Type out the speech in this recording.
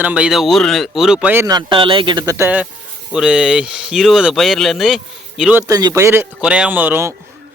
நம்ம இதை ஒரு பயிர் நட்டாலே கிட்டத்தட்ட ஒரு 20 பயிர்லேருந்து 25 பயிர் குறையாமல் வரும்.